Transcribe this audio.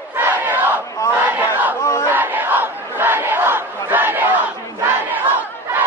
Turn it off! Turn it off! Turn it off! Turn it off! Turn it off! Turn it off!